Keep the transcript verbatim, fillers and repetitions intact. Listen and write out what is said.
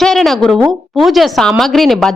ఉచ్చారణ గురువు పూజ సామాగ్రిని.